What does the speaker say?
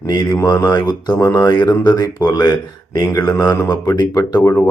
நீதிமானாய் உத்தமனாய் இருந்ததைப் போல நீங்களும் நானும் அப்படிப்பட்ட ஒரு